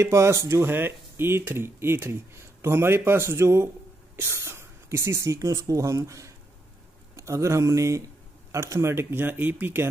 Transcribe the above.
पास जो है A3, तो हमारे पास जो किसी सीक्वेंस को हम अगर हमने अर्थमेटिक या AP कहना।